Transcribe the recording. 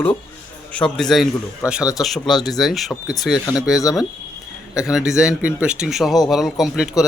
সব ডিজাইনগুলো প্রায় 450 প্লাস ডিজাইন সব কিছুই এখানে পেয়ে যাবেন। এখানে design print pasting সহ ওভারঅল কমপ্লিট করে।